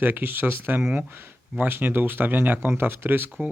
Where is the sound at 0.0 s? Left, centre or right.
Right.